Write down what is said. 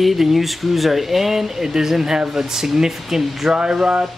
The new screws are in. It doesn't have a significant dry rot.